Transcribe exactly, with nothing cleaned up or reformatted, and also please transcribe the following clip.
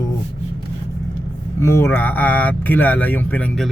Mura at kilala yung pinanggalingan.